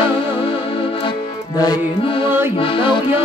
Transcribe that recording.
Dainuoju tau.